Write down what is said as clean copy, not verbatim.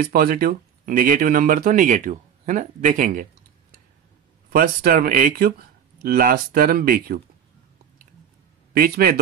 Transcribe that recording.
Positive, negative number तो negative है ना। देखेंगे first term a cube, last term b cube, बीच में।